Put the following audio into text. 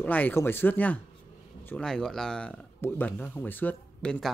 Chỗ này không phải xước nhá. Chỗ này gọi là bụi bẩn thôi, không phải xước. Bên cằm.